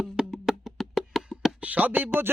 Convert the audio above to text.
সবই বোঝে।